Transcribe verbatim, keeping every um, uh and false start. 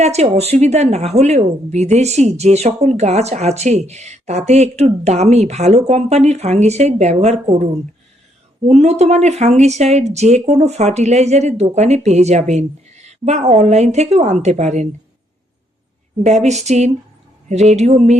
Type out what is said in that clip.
গাছে অসুবিধা না হলেও বিদেশি যে সকল গাছ আছে তাতে একটু দামি ভালো কোম্পানির ফাঙ্গিসাইড ব্যবহার করুন। উন্নত মানের ফাঙ্গিসাইড যে কোনো ফার্টিলাইজারের দোকানে পেয়ে যাবেন বা অনলাইন থেকেও আনতে পারেন। Bavistin, radio.